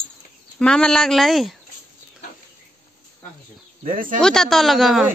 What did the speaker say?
मामा लाग्ला है। उता तल ग।